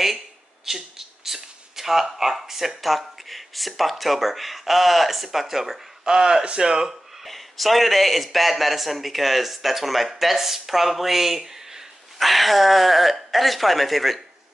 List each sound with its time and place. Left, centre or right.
0.7 s a sound: centre
2.8 s a man's voice: centre
6.0 s speech: centre
7.2 s a man's voice: centre
12.2 s a man's voice: centre